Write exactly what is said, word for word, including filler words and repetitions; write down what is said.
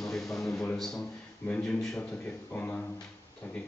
Maryję Pannę Bolesną, będzie musiał tak jak ona, tak jak